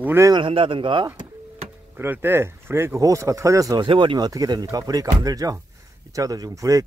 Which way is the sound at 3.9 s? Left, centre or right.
Right.